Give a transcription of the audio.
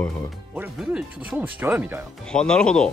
俺ブルーちょっと勝負しちゃうみたいな。は、なるほど。